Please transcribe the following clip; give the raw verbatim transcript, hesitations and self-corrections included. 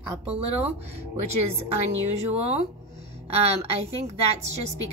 Up a little, which is unusual. Um, I think that's just because